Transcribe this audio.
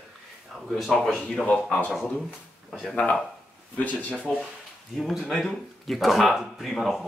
Ja, we kunnen snappen als je hier nog wat aan zou gaan doen. Als je zegt, nou, budget is even op, hier moet het mee doen. Dan gaat het prima nog.